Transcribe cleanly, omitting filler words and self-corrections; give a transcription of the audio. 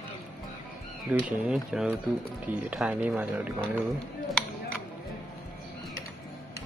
ပြီးလို့ရှိရင်ကျွန်တော်တို့သူ့ဒီအထိုင်လေးမှာကျွန်တော်ဒီကောင်လေးကို